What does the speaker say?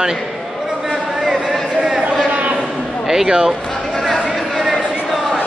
There you go.